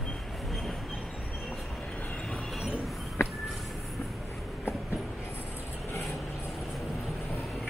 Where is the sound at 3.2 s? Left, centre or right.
Left.